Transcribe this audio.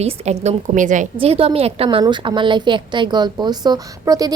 Risk একদম কমে যায়। যেহেতু আমি একটা মানুষ, আমার লাইফে একটাই গল্প, সো প্রতিদিন।